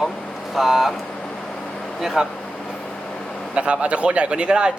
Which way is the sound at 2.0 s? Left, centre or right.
Centre.